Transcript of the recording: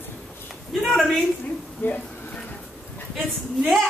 You know what I mean? Yeah. It's neck.